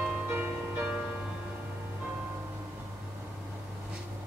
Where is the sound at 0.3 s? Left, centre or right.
Right.